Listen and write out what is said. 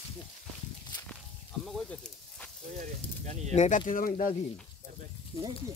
අම්මා කොයි පැත්තේද? ඔය හරි ගනී. මේ පැත්තේ තමයි ඉඳලා තියෙන්නේ. මේ.